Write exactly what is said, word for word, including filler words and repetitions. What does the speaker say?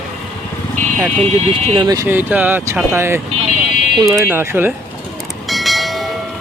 এখন যে বৃষ্টি নামে সেইটা ছাতায় কুলোয় না আসলে।